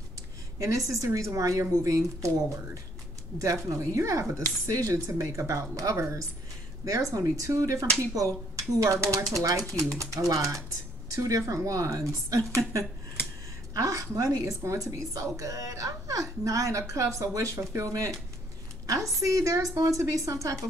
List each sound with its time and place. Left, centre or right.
0.6 s a woman's voice: right